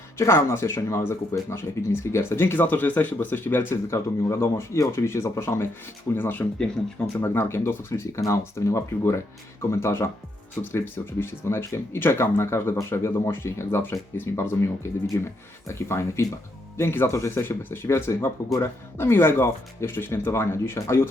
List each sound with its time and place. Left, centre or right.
0.2 s speech: left